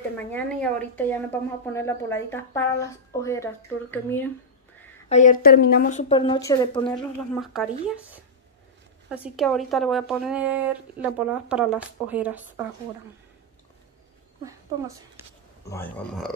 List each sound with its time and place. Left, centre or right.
0.3 s speech: centre
5.1 s speech: left
7.3 s speech: centre
14.4 s speech: centre
15.7 s speech: centre